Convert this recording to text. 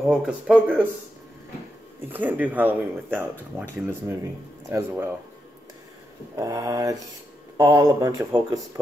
Hocus Pocus. You can't do Halloween without watching this movie as well. It's all a bunch of hocus